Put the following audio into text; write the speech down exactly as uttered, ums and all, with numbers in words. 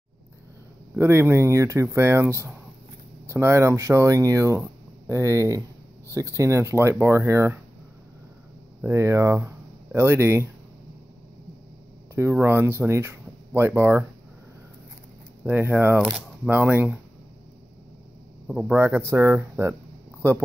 Good evening, YouTube fans. Tonight I'm showing you a sixteen inch light bar here. A uh, L E D, two runs on each light bar. They have mounting little brackets there that clip